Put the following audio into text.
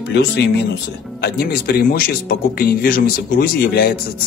Плюсы и минусы. Одним из преимуществ покупки недвижимости в Грузии является